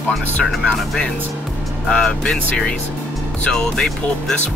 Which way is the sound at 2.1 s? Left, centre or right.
Centre.